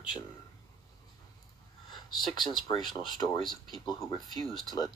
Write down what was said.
Six inspirational stories of people who refuse to let